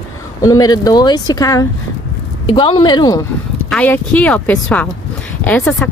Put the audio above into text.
O número 2 fica igual ao número 1. Aí aqui, ó, pessoal, essa